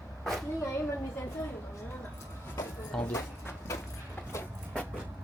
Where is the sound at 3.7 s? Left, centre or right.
Left.